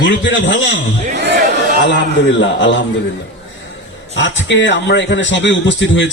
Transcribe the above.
মুরব্বীরা ভালো? আলহামদুলিল্লাহ, আলহামদুলিল্লাহ। আজকে আমরা এখানে সবাই উপস্থিত হয়েছি।